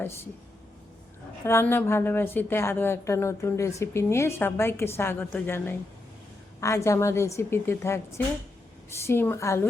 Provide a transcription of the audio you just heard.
রান্না ভালোবাসিতে আরও একটা নতুন রেসিপি নিয়ে সবাইকে স্বাগত জানাই। আজ আমার রেসিপিতে থাকছে শিম আলু।